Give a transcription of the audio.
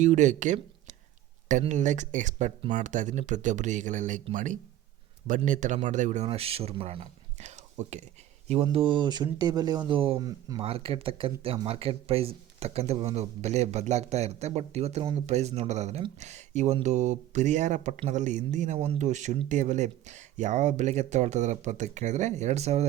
ಈ ವಿಡಿಯೋಕ್ಕೆ 10 likes expect ಮಾಡ್ತಾ ಇದ್ದೀನಿ. ಪ್ರತಿಯೊಬ್ಬರು ಈಗಲೇ ಲೈಕ್ ಮಾಡಿ. ಬನ್ನಿ, ತಡ ಮಾಡದೆ ವಿಡಿಯೋನ ಶುರು ಮಾಡೋಣ. ಓಕೆ, ಈ ಒಂದು ಶುಂಠಿ ಬೆಲೆ ಒಂದು ಮಾರ್ಕೆಟ್ ತಕ್ಕಂತೆ, ಮಾರ್ಕೆಟ್ ಪ್ರೈಸ್ ತಕ್ಕಂತೆ ಒಂದು ಬೆಲೆ ಬದಲಾಗ್ತಾ ಇರುತ್ತೆ. ಬಟ್ ಇವತ್ತಿನ ಒಂದು ಪ್ರೈಸ್ ನೋಡೋದಾದರೆ, ಈ ಒಂದು ಪಿರಿಯಾಪಟ್ಟಣದಲ್ಲಿ ಇಂದಿನ ಒಂದು ಶುಂಠಿಯ ಬೆಲೆ ಯಾವ ಬೆಲೆಗೆ ತಗೊಳ್ತಾ ಇದ್ದಾರಪ್ಪ ಅಂತ ಕೇಳಿದ್ರೆ, 2000.